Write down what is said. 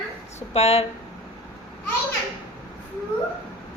Super.